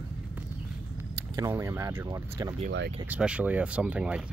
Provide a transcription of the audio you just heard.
I can only imagine what it's going to be like, especially if something like